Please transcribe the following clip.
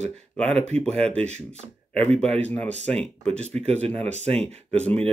A lot of people have issues. Everybody's not a saint, but just because they're not a saint doesn't mean that.